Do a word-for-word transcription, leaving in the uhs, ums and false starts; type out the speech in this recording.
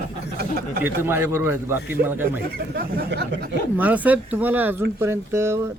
ते तर माझ्याबरोबर आहेत, बाकी मला काय माहिती. महाराज साहेब, तुम्हाला अजूनपर्यंत.